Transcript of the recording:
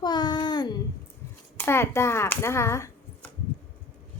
Wands แปดดาบนะคะ